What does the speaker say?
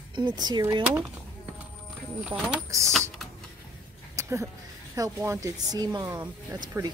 Material in the box. Help wanted, see mom. That's pretty